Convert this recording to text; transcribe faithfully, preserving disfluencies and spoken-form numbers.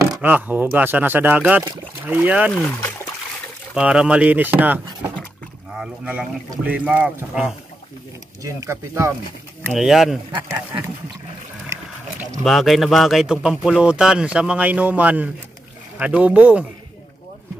Ah, huhugasan na sa dagat. Ayan. Para malinis na. Halo na lang ang problema. Tsaka Gin Kapitan. Ayan. Bagay na bagay itong pampulutan sa mga inuman. Adobo.